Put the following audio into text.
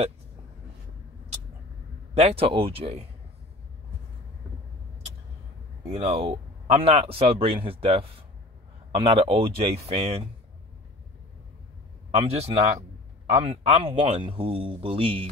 Back to OJ. You know, I'm not celebrating his death. I'm not an OJ fan. I'm just not. I'm one who believes.